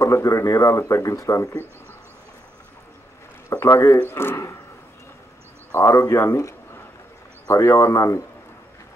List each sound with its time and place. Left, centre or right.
0.0 s a man's voice: left
3.4 s a man's voice: left
5.7 s a man's voice: left